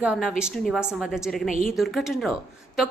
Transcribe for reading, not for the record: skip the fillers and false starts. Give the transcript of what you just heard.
ఉన్న విష్ణు నివాసం వద్ద జరిగిన ఈ దుర్ఘటనలో.